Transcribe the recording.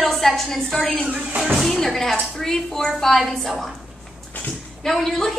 Middle section, and starting in group 13, they're going to have 3, 4, 5, and so on. Now when you're looking